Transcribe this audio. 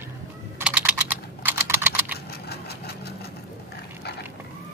(no speech)